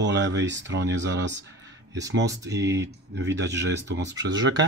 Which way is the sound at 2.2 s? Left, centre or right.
Centre.